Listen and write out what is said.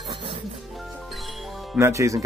Not chasing.